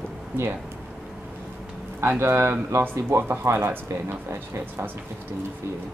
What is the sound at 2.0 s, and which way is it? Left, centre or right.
Speech, right.